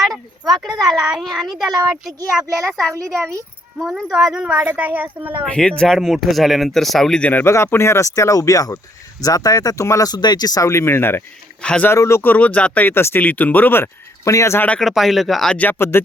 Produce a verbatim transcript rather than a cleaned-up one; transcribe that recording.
वाकडं झालं आहे आणि त्याला वाटतं की आपल्याला सावली द्यावी म्हणून तो अजून वाढत आहे असं मला वाटतं. हेच झाड मोठं झाल्यानंतर सावली देणार. बघा, आपण ह्या रस्त्याला उभे आहोत, जाता येता तुम्हाला सुद्धा याची सावली मिळणार आहे. हजारो लोक रोज जाता येत असतील इथून, बरोबर? पण या झाडाकडे पाहिलं का आज ज्या पद्धती